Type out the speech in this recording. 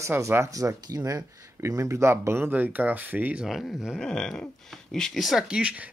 Essas artes aqui, né? Os membros da banda que o cara fez. Né? Isso aqui.